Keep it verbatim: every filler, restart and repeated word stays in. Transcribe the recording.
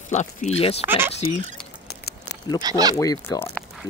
Fluffy, yes, Paxi. Look what we've got.